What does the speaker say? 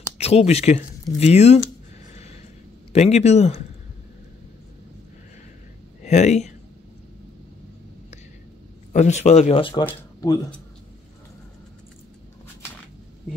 Tropiske hvide bænkebider heri. Og dem spreder vi også godt ud.